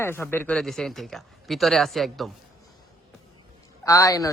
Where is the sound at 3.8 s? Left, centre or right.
Centre.